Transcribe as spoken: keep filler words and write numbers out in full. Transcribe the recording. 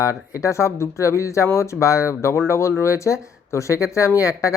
আর এটা সব দু টেবিল চামচ বা ডবল ডবল রয়েছে, তো সেক্ষেত্রে আমি একটা।